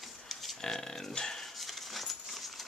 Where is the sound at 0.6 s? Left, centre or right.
Centre.